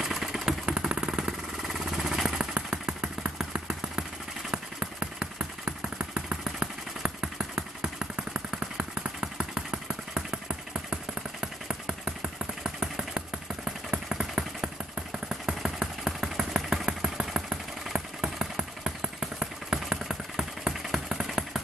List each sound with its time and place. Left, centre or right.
0.0 s vehicle: centre
1.7 s a sound: centre
2.5 s vehicle: centre